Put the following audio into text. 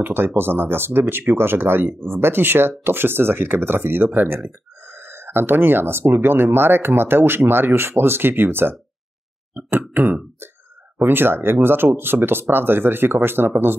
Tutaj poza nawias. Gdyby ci piłkarze grali w Betisie, to wszyscy za chwilkę by trafili do Premier League. Antoni Janas, ulubiony Marek, Mateusz i Mariusz w polskiej piłce. Powiem Ci tak, jakbym zaczął sobie to sprawdzać, weryfikować, to na pewno